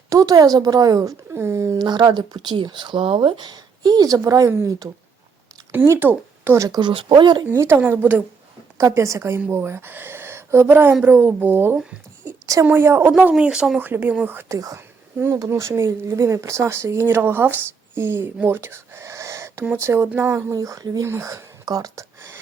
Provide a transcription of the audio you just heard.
Тут я забираю награды пути славы і забираю Ніту. Ніту, теж кажу спойлер, Ніта в нас буде капець яка імбова. Забираємо Бравлбол. Це одна з моїх самих любимих тих. Ну, тому що мій любимий персонаж — це генерал Гавс і Мортіс. Тому це одна з моїх любимих карт.